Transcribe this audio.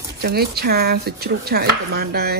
ចឹងឯងឆាសាច់ជ្រូកឆាអីក៏បានដែរ។